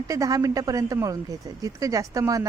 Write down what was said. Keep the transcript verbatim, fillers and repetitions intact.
ते दहा मिनिटापर्यंत मळून घ्यायचं. जितकं जास्त मळणार.